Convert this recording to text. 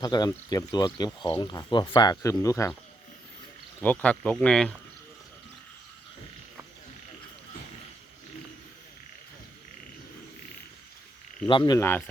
พากันเตรียมตัวเก็บของค่ะ เพราะว่าฟ้าครึ้มอยู่ค่ะ ตกคักตกแน่ ลำอยู่หน้า